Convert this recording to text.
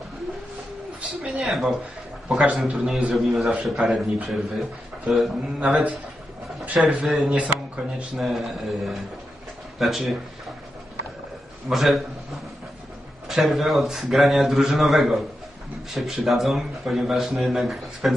W sumie nie, bo po każdym turnieju zrobimy zawsze parę dni przerwy. To nawet przerwy nie są konieczne, znaczy może przerwy od grania drużynowego się przydadzą, ponieważ no jednak spędzamy